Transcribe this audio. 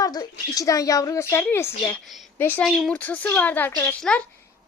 Vardı. İki tane yavru gösterdim ya size. 5 tane yumurtası vardı arkadaşlar.